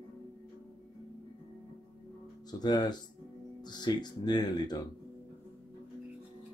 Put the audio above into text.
So there's the seat's nearly done.